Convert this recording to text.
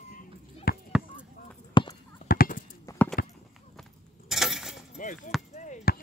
Mercy.